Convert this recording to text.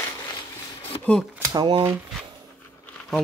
How long? How